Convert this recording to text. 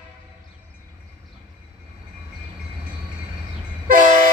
(no speech)